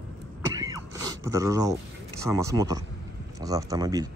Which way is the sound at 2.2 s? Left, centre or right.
Centre.